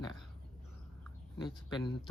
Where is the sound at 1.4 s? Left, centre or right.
Centre.